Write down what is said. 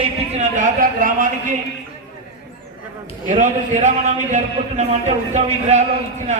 ఇప్పించిన దాత గ్రామానికి ఈరోజు శ్రీరామనవమి జరుపుకుంటున్నామంటే ఉత్సవ విగ్రహాలు ఇచ్చిన.